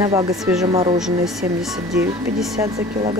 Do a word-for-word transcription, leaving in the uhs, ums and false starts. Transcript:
Навага свежемороженое семьдесят девять пятьдесят за килограмм.